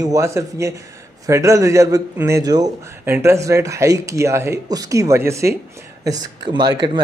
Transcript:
हुआ, सिर्फ ये फेडरल रिजर्व ने जो interest rate hike किया है उसकी वजह से इस मार्केट में।